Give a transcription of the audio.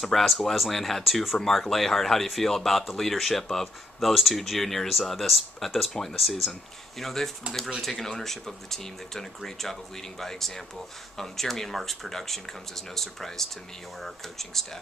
Nebraska Wesleyan had two from Mark Lahart. How do you feel about the leadership of those two juniors at this point in the season? You know, they've really taken ownership of the team. They've done a great job of leading by example. Jeremy and Mark's production comes as no surprise to me or our coaching staff.